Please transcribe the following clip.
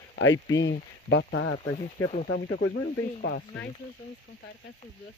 Aipim, batata, a gente quer plantar muita coisa, mas não tem espaço, né? Mas nós vamos contar com essas duas.